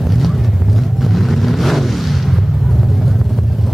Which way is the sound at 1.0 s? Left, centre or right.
Centre.